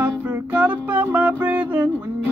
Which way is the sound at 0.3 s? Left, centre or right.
Right.